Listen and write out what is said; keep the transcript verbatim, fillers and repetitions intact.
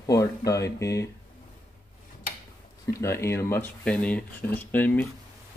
Fortnite. Sitten ilmaispelisysteemi.